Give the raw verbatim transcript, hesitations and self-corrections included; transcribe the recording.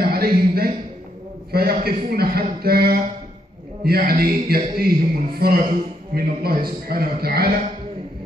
عليهم دين فيقفون حتى يعني يأتيهم الفرج من الله سبحانه وتعالى.